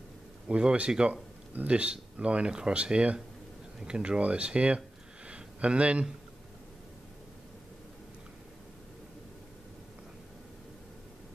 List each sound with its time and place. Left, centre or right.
0.5 s speech: right